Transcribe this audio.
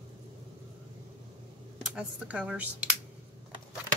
That's the colors.